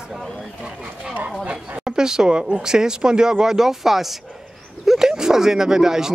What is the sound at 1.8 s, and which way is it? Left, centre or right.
Speech, centre.